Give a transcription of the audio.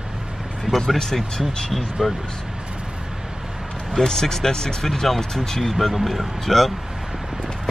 But it say 2 cheeseburgers. That 650 John was 2 cheeseburger meals, yo.